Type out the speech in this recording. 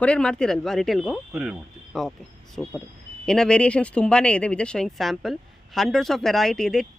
Courier ಮಾಡ್ತೀರಲ್ವಾ ರಿಟೇಲ್ಗೂ? Courier ಮಾಡ್ತೀವಿ. Okay, super. ಏನೋ variations ತುಂಬಾ ಇದೆ. With showing sample, hundreds of variety ಇದೆ.